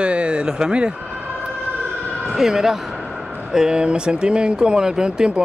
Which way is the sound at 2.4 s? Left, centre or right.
Centre.